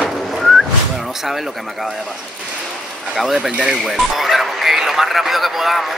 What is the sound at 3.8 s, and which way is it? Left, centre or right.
Speech, centre.